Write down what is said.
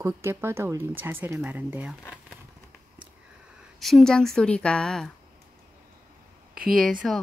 곧게 뻗어 올린 자세를 말한대요. 심장 소리가 귀에서.